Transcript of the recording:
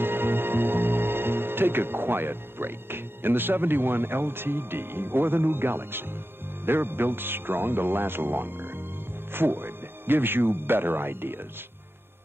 Take a quiet break in the 71 LTD or the new Galaxy. They're built strong to last longer. Ford gives you better ideas.